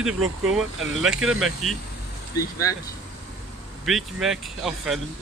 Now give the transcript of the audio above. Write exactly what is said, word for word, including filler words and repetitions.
De vlog komen, een lekkere Mackie. Big Mac. Big Mac, enfin.